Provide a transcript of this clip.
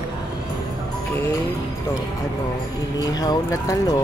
Okay, ito, ano, inihaw na talong.